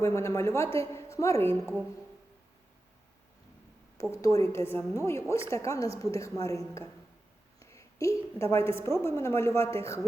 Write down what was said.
Намалювати хмаринку. Повторюйте за мною, ось така в нас буде хмаринка. І давайте спробуємо намалювати хвилю.